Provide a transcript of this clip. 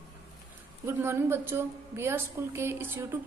Good morning बच्चों, BR school के इस यूट्यूब।